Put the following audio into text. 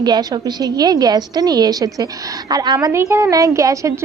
Gas অফিসে গিয়ে গ্যাসটা নিয়ে এসেছে। আর আমাদের এখানে না গ্যাসের।